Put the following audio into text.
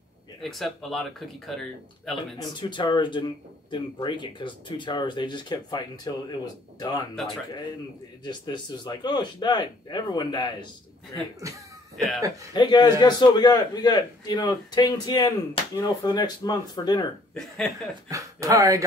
Yeah. Except a lot of cookie cutter elements. And Two Towers didn't break it, because Two Towers, they just kept fighting until it was done. That's right. And it just, this is like, oh, she died. Everyone dies. Great. Yeah. Hey guys, guess what? We got you know, Tang Tien, you know, for the next month for dinner. All right,